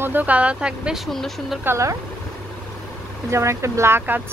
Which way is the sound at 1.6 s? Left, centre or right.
Right.